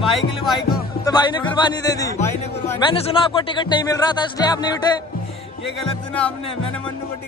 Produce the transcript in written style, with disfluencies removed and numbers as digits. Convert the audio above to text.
भाई के लिए भाई को। तो भाई ने कुर्बानी दे दी। भाई ने कुर्बानी। मैंने सुना आपको टिकट नहीं मिल रहा था इसलिए आप नहीं उठे। ये गलत सुना आपने, मैंने मन्नू को।